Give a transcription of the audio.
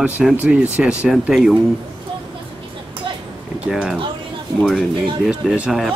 1961, que é desde essa época.